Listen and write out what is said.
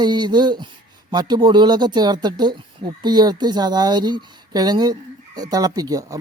ഇത് മറ്റു പൊടികളൊക്കെ ചേർത്തിട്ട് ഉപ്പ് ചേർത്ത് ശതാവരി കിഴങ്ങ് തിളപ്പിക്കുക.